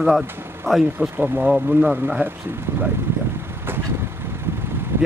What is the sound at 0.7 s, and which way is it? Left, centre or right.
Speech, right.